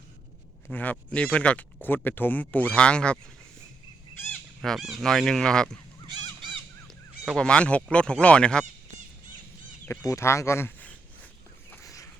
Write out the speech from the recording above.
นี่ครับ นี่เพิ่นก็ขุดไปถมปูทางครับ ครับหน่อยหนึงแล้วครับ สักประมาณ6รถ6ล้อเนี่ยครับ ไปปูทางก่อน